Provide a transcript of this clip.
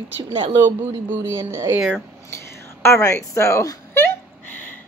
Shooting that little booty booty in the air. All right, so.